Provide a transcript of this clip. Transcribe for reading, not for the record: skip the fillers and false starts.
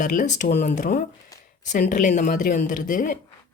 கலரில் ஸ்டோன் வந்துடும். சென்டரில் இந்த மாதிரி வந்துடுது.